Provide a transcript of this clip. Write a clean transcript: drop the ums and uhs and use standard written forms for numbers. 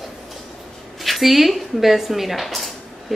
Sí, ves, mira.